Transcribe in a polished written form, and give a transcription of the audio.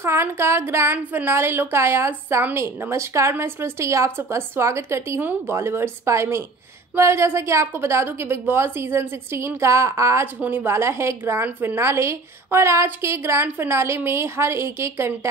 खान का grand finale look आया सामने। नमस्कार, मैं सृष्टि आप सबका स्वागत करती हूं बॉलीवुड स्पाई में। वेल, जैसा कि आपको बता दूं कि big boss season 16 का आज होने वाला है ग्रैंड फिनाले और आज के ग्रैंड फिनाले में हर एक एक।